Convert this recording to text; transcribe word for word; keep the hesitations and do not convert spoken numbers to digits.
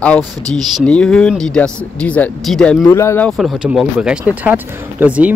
Auf die Schneehöhen, die, das, dieser, die der Nullerlauf von heute Morgen berechnet hat. Da sehen